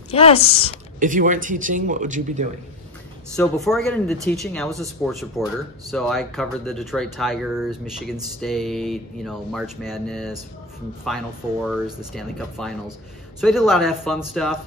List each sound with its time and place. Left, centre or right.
0.1 s speech: centre
0.9 s speech: right
3.3 s speech: centre